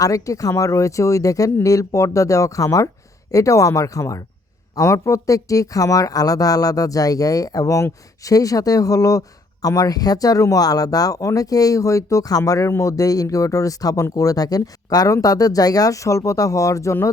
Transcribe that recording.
আরেকটি খামার রয়েছে, ওই দেখেন নীল পর্দা দেওয়া খামার, এটাও আমার খামার। আমার প্রত্যেকটি খামার আলাদা আলাদা জায়গায় এবং সেই সাথে হলো আমার হ্যাচার রুমও আলাদা। অনেকেই হয়তো খামারের মধ্যে ইনকিউবেটর স্থাপন করে থাকেন, কারণ তাদের জায়গা স্বল্পতা হওয়ার জন্য।